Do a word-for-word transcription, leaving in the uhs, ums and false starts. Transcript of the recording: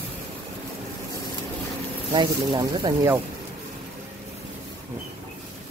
Nay thì mình làm rất là nhiều.